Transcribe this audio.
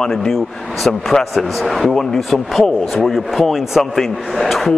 To do some presses. We want to do some pulls where you're pulling something